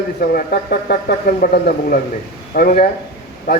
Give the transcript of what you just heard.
दिसोंक ना, टक टक टक टक करून बटन दाबूंक लागले. हय मगे?